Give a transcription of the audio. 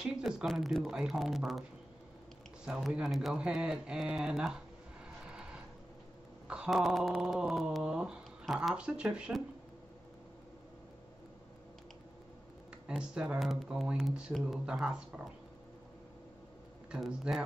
She's just going to do a home birth. So we're going to go ahead and call her obstetrician instead of going to the hospital, because that